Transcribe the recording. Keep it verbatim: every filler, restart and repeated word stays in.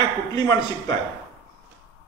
कुठली मानसिकता आहे?